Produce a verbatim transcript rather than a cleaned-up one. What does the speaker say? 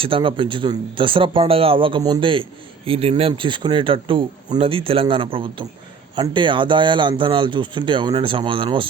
ఖచ్చితంగా పెంచుతుంది. దసరా పండగ అవ్వకముందే ఈ నిర్ణయం తీసుకునేటట్టు ఉన్నది తెలంగాణ ప్రభుత్వం. అంటే ఆదాయాల అంచనాలు చూస్తుంటే అవునని సమాధానం వస్తుంది.